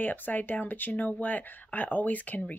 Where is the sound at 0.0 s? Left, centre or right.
Left.